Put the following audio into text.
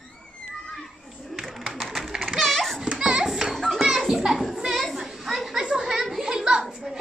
Miss, Miss, Miss, Miss, I saw him. He looked.